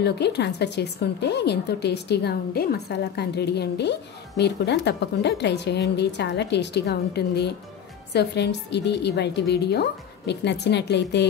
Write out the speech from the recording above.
లోకి ట్రాన్స్ఫర్ చేసుకుంటే ఎంతో టేస్టీగా ఉండే మసాలా కార్న్ రెడీ అండి. మీరు కూడా తప్పకుండా ట్రై చేయండి, చాలా టేస్టీగా ఉంటుంది. సో ఫ్రెండ్స్, ఇది ఇవాల్టి వీడియో. మీకు నచ్చినట్లయితే